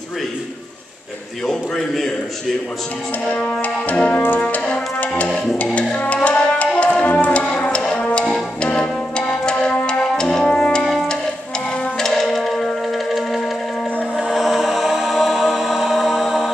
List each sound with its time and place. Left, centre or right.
1.4 s a man's voice: centre
3.3 s music: left
10.9 s music: centre